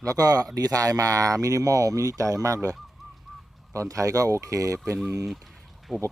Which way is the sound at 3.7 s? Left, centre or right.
Right.